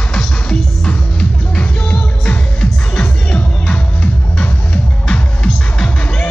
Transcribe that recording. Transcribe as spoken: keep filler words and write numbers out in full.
Je glisse comme une onde sous l'océan.